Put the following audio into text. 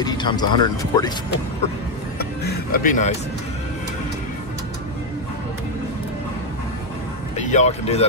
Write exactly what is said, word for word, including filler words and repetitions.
Eighty times a hundred forty-four. That'd be nice. Y'all can do that.